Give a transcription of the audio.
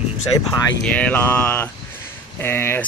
唔使派嘢啦。